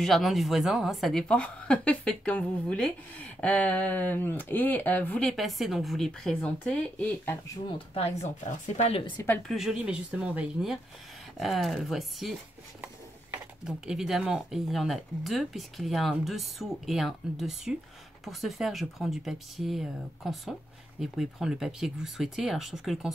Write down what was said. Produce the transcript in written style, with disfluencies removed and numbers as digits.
Jardin du voisin, hein, ça dépend, faites comme vous voulez. Et vous les passez, donc vous les présentez. Et alors je vous montre par exemple, alors c'est pas le plus joli, mais justement on va y venir. Voici. Donc évidemment il y en a deux puisqu'il y a un dessous et un dessus. Pour ce faire, je prends du papier canson, mais vous pouvez prendre le papier que vous souhaitez. Alors je trouve que le canson